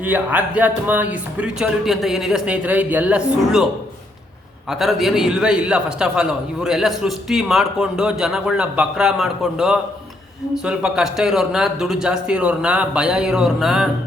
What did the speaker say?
ಈ ಆಧ್ಯಾತ್ಮ, ಈ ಸ್ಪಿರಿಚುಯಾಲಿಟಿ ಅಂತ ಏನಿದೆ ಸ್ನೇಹಿತರೆ, ಇದೆಲ್ಲ ಸುಳ್ಳು. ಆ ಥರದ್ದು ಏನು ಇಲ್ಲವೇ ಇಲ್ಲ. First of all ಇವರೆಲ್ಲ ಸೃಷ್ಟಿ ಮಾಡಿಕೊಂಡು ಜನಗಳನ್ನ ಬಕ್ರ ಮಾಡಿಕೊಂಡು, ಸ್ವಲ್ಪ ಕಷ್ಟ ಇರೋರ್ನ, ದುಡ್ಡು ಜಾಸ್ತಿ ಇರೋರ್ನ, ಭಯ ಇರೋರ್ನ.